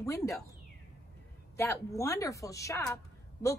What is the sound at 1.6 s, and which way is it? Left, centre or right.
A woman's voice, centre.